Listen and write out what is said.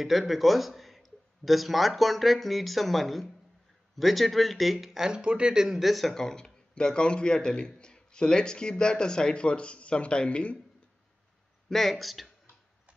Because the smart contract needs some money, which it will take and put it in this account, the account we are telling. So let's keep that aside for some time being. Next,